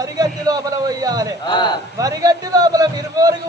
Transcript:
వరిగడ్డి లోపల పోయాలి. వరిగడ్డి లోపల మిరుగోరుగు.